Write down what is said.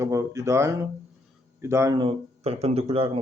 Треба ідеально, ідеально перпендикулярно.